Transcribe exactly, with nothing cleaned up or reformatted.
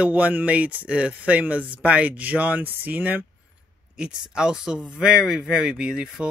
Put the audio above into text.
The one made uh, famous by John Cena. It's also very, very beautiful.